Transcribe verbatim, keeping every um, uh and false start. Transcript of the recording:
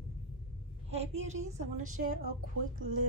Hey beauties, I want to share a quick little